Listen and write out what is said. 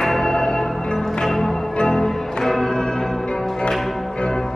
(no speech)